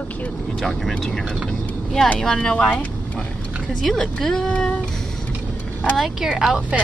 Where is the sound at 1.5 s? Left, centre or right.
Centre.